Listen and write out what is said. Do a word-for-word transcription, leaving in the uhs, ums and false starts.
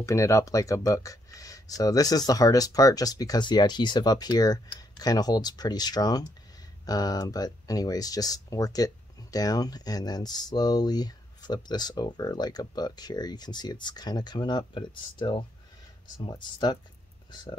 Open it up like a book. So this is the hardest part, just because the adhesive up here kind of holds pretty strong. Um, but anyways, just work it down and then slowly flip this over like a book here. You can see it's kind of coming up, but it's still somewhat stuck. So.